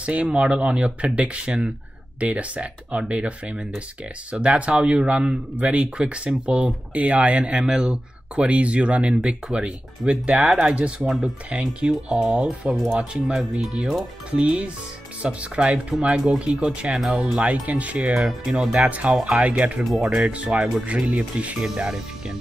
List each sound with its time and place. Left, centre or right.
0.0 s speech: right
11.9 s speech: centre
14.3 s speech: centre
16.5 s speech: centre
17.4 s speech: right
18.1 s speech: centre
19.4 s speech: right
19.8 s speech: centre
20.2 s speech: right
21.6 s speech: centre